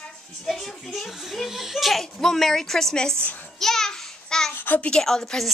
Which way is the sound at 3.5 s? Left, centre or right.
Centre.